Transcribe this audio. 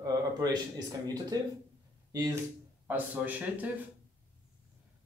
Operation is commutative, is associative.